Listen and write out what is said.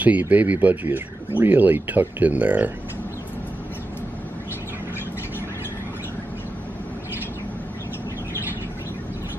See, baby budgie is really tucked in there.